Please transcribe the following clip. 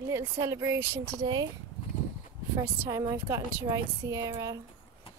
Little celebration today. First time I've gotten to ride Sierra.